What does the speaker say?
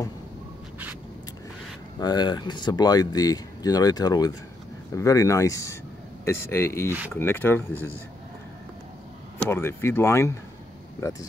Supplied the generator with a very nice SAE connector. This is for the feed line that is.